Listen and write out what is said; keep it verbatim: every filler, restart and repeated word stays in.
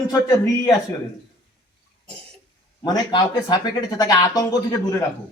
হচ্ছে রিঅ্যাসুরেন্স, মানে কাউকে সাপে কেটেছে তাকে আতঙ্ক থেকে দূরে রাখো।